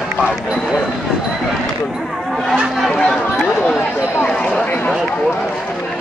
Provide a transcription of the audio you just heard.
5 more. Whatever. So you're the one.